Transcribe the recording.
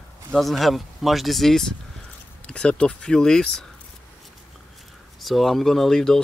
Doesn't have much disease except a few leaves, so I'm gonna leave those.